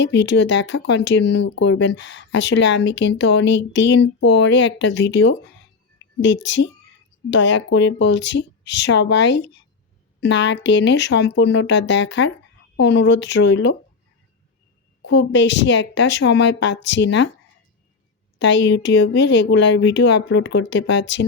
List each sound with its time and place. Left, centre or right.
0.0 s speech: left
15.0 s speech: left
18.3 s speech: left